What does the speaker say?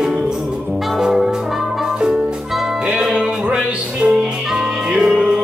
Embrace me, you.